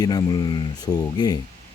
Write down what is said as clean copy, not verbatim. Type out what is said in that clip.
나물 속이.